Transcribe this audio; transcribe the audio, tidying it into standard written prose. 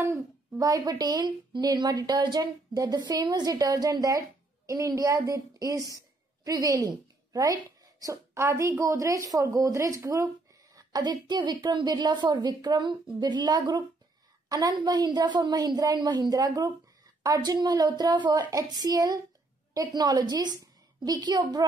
Bhai Patel, Nirma detergent, that the famous detergent that in India that is prevailing, right? So Adi Godrej for Godrej Group, Aditya Vikram Birla for Vikram Birla Group, Anand Mahindra for Mahindra and Mahindra Group, Arjun Malhotra for HCL Technologies, BK Oberoi.